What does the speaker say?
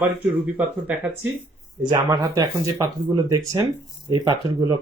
আবার একটু রুবি পাথর দেখাচ্ছি। এই যে আমার হাতে এখন যে পাথরগুলো দেখছেন, এই পাথরগুলো।